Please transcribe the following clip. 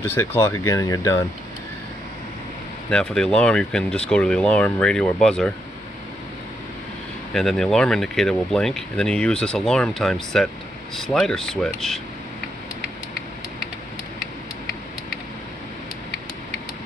Just hit clock again and you're done. Now for the alarm, you can just go to the alarm, radio, or buzzer, and then the alarm indicator will blink, and then you use this alarm time set slider switch.